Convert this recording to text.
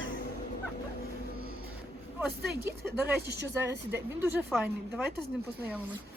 Ось цей дід, до речі, що зараз іде, він дуже файний. Давайте з ним познайомимось.